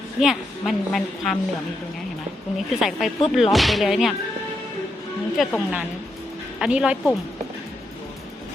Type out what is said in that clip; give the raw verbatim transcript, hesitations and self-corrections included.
เนี่ยมันมันความเหนือมันอยู่ตรงนี้เห็นไหมตรงนี้คือใส่เข้าไปปุ๊บล็อกไปเลยเนี่ย มันจะตรงนั้น อันนี้ร้อยปุ่ม